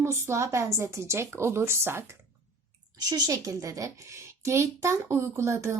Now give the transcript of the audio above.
Musluğa benzetecek olursak şu şekildedir. Gate'den uyguladığım